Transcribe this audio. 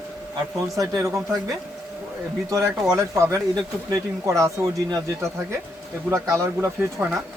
আর front সাইডটা এরকম থাকবে, ভিতরে একটা ওয়ালেট পাবেন, ইলেকট্রো প্লেটিং করা আছে, অরিজিনাল যেটা থাকে, এগুলা কালারগুলো ফেড হয় না।